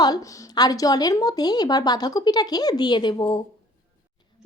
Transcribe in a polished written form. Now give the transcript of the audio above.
আর জলের মধ্যে এবার বাঁধাকপিটাকে দিয়ে দেব।